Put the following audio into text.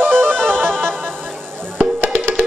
(no speech)